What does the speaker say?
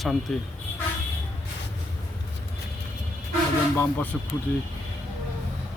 শান্তি। এবং বাম পাশে খুঁটি।